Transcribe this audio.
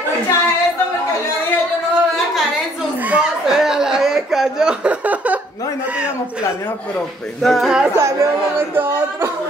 Escucha esto porque yo dije, yo no me voy a caer en sus cosas. Vea, la vieja cayó. No, y no teníamos planeado, pero pues. Ajá, salió de un momento a otro.